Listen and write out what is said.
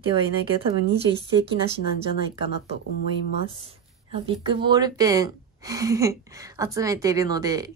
てはいないけど、多分21世紀梨なんじゃないかなと思います。ビッグボールペン集めてるので、